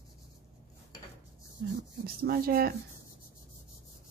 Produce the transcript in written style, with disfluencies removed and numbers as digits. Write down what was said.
I'm going to smudge it.